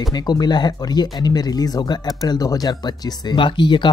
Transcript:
देखने को मिला है और ये एनिमे रिलीज होगा अप्रैल 2025 से। बाकी ये।